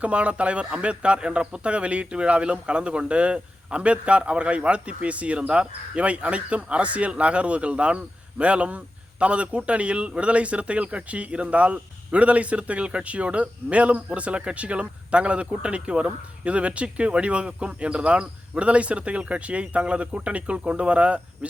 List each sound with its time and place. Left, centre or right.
0.0 s speech: right